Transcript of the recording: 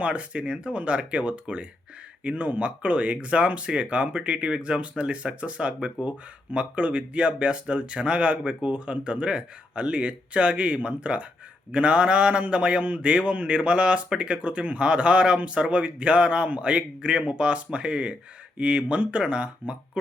ಮಾಡಿಸ್ತೀನಿ ಅಂತ ಒಂದು ಹರಕೆ ಹೊತ್ಕೊಳ್ಳಿ. ಇನ್ನು ಮಕ್ಕಳು ಎಕ್ಸಾಮ್ಸ್ಗೆ, ಕಾಂಪಿಟೇಟಿವ್ ಎಕ್ಸಾಮ್ಸ್ನಲ್ಲಿ ಸಕ್ಸಸ್ ಆಗಬೇಕು, ಮಕ್ಕಳು ವಿದ್ಯಾಭ್ಯಾಸದಲ್ಲಿ ಚೆನ್ನಾಗಾಗಬೇಕು ಅಂತಂದರೆ ಅಲ್ಲಿ ಹೆಚ್ಚಾಗಿ ಈ ಮಂತ್ರ ಜ್ಞಾನಾನಂದಮಯಂ ದೇವಂ ನಿರ್ಮಲಾಸ್ಫಟಿಕ ಕೃತಿಂ ಆಧಾರಾಂ ಸರ್ವವಿದ್ಯಾನಾಂ ಅಯಗ್ರ್ಯಮುಪಾಸ್ಮಹೇ, ಈ ಮಂತ್ರನ ಮಕ್ಕಳು.